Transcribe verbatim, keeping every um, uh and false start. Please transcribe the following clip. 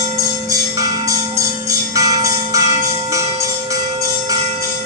(no speech)